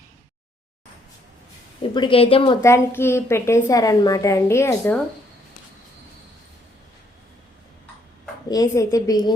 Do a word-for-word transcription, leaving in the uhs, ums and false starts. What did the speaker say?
ఇప్పటికైతే మొత్తానికి పెట్టేశారనమాట అండి. అదో వేసి అయితే బిగి.